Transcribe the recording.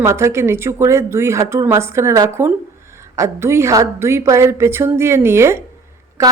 মাথাকে নিচু করে দুই হাঁটুর মাঝখানে রাখুন আর দুই হাত দুই পায়ের পেছন দিয়ে নিয়ে।